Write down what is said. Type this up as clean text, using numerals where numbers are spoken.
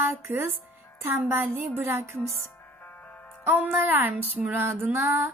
Kız tembelliği bırakmış. Onlar ermiş muradına.